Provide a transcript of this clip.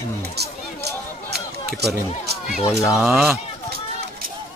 Keeper in ball la.